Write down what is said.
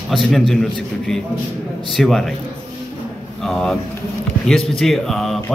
Assistant general secretary Sewa Rai. यसपछि।